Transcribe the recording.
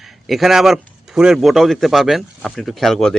এখানে আবার ফুলের বোটাও দেখতে পাবেন, আপনি একটু খেয়াল করে।